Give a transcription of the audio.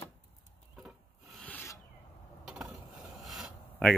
Like I